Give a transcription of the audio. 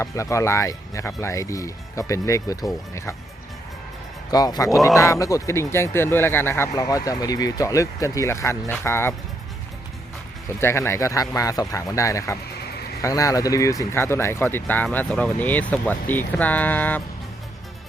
แล้วก็ Line นะครับ Line ID ก็เป็นเลขเบอร์โทรนะครับ ก็ฝากกดติดตามและกดกระดิ่งแจ้งเตือนด้วยแล้วกันนะครับ เราก็จะมารีวิวเจาะลึกกันทีละคันนะครับ สนใจคันไหนก็ทักมาสอบถามกันได้นะครับ ครั้งหน้าเราจะรีวิวสินค้าตัวไหนคอยติดตามนะสำหรับวันนี้ สวัสดีครับ